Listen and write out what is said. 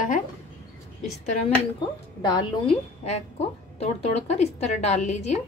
है। इस तरह मैं इनको डाल लूँगी, एग को तोड़ तोड़ कर इस तरह डाल लीजिए।